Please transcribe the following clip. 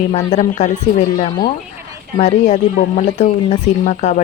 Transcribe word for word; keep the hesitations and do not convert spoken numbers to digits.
మేమందరం కలిసి వెళ్ళాము. మరి అది బొమ్మలతో ఉన్న సినిమా కాబట్టి.